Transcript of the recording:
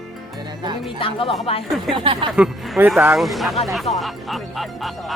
ยังไม่มีตังค์ก็บอกเข้าไป ไม่มีตังค์ แล้วก็ไหนสอด